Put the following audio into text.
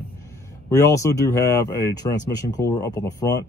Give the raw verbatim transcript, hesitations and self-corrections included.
We also do have a transmission cooler up on the front.